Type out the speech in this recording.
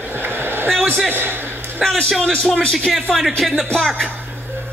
That was it. Now they're showing this woman she can't find her kid in the park.